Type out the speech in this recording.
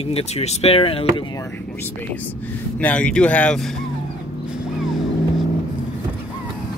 You can get to your spare and a little bit more space. Now you do have